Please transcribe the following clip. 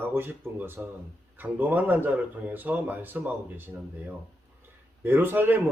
하고 싶은 것은 강도 만난 자를 통해서 말씀하고 계시는데요. 예루살렘은